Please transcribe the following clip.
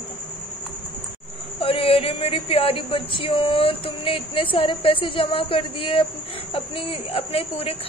अरे अरे मेरी प्यारी बच्चियों, तुमने इतने सारे पैसे जमा कर दिए अपने पूरे।